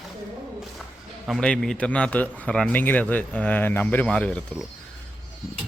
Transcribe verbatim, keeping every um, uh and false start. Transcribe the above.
നമ്മുടെ ഈ മീറ്ററിനകത്ത് റണ്ണിങ്ങിലത് നമ്പർ മാറി വരത്തുള്ളൂ.